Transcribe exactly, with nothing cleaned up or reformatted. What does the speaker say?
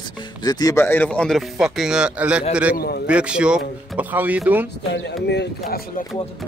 We zitten hier bij een of andere fucking eh, electric Lekker, man, big shop. Wat gaan we hier doen? Style Amerika, even lekker wat.